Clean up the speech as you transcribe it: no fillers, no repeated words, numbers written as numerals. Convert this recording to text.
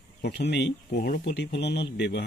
প্ৰথমেই পোহৰৰ প্ৰতিফলনত ব্যৱহাৰ।